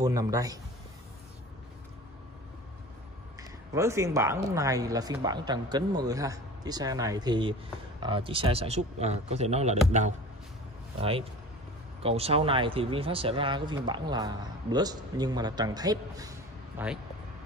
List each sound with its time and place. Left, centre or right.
0.0 s speech: centre
3.3 s speech: centre